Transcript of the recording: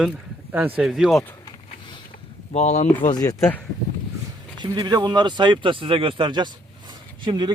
En sevdiği ot. Bağlanmış vaziyette. Şimdi bir de bunları sayıp da size göstereceğiz. Şimdilik.